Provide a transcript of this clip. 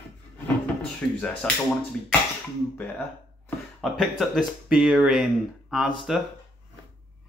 Too zesty. I don't want it to be too bitter. I picked up this beer in Asda.